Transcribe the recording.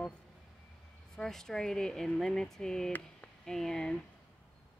Frustrated and limited and